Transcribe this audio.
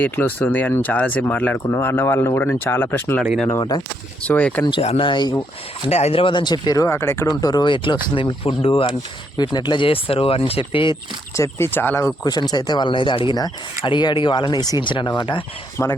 ఎట్లా వస్తుంది అని చాలాసేపు మాట్లాడుకున్నాం. అన్న వాళ్ళని కూడా నేను చాలా ప్రశ్నలు అడిగినాను అనమాట. సో ఎక్కడి నుంచి అన్న అంటే హైదరాబాద్ అని చెప్పారు, అక్కడ ఎక్కడ ఉంటారు, ఎట్లా వస్తుంది మీకు ఫుడ్ అని, వీటిని ఎట్లా చేస్తారు అని చెప్పి చెప్పి చాలా క్వశ్చన్స్ అయితే వాళ్ళని అయితే అడిగి అడిగి వాళ్ళని ఇసిగించిన అనమాట. మనకు.